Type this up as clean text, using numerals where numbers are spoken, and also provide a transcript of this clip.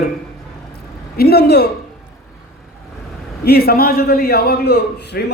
ಇನ್ನೊಂದು, ಈ ಸಮಾಜದಲ್ಲಿ ಯಾವಾಗಲೂ ಶ್ರೀಮಂತ.